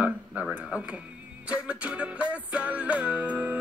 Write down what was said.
Not right now. Okay. Take me to the place I love.